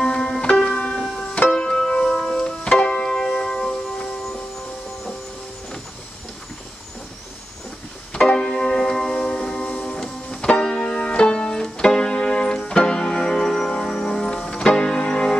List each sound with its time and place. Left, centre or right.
0.0 s music: centre
2.7 s music: left
3.0 s music: centre
8.1 s music: centre
9.4 s music: left